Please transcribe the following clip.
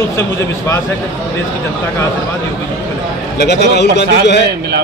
रूप से मुझे विश्वास है कि प्रदेश की जनता का आशीर्वाद योगी जी को मिलेगा। लगातार राहुल गांधी जो है।